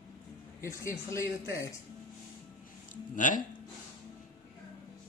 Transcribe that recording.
Heeft geen verleden tijd. Nee?